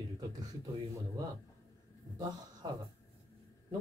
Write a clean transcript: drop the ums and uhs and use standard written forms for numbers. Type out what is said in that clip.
いる楽譜というものは、バッハの。